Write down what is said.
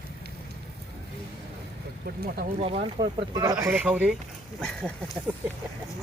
पटपट मोठा हो बाबा आणि प्रत्येकाला फळं खाऊ दे.